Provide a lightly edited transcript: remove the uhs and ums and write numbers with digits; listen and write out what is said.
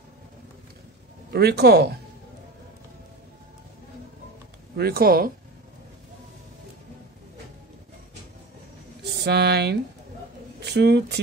Recall sine 2